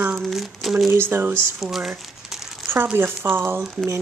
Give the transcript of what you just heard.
I'm going to use those for probably a fall